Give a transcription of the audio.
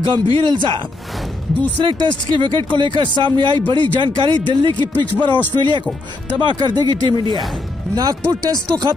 गंभीर इल्जाम। दूसरे टेस्ट की विकेट को लेकर सामने आई बड़ी जानकारी। दिल्ली की पिच पर ऑस्ट्रेलिया को तबाह कर देगी टीम इंडिया। नागपुर टेस्ट तो खत्म।